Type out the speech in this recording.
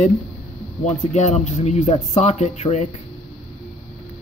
Once again, I'm just going to use that socket trick.